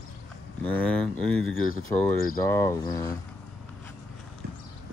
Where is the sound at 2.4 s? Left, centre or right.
Centre.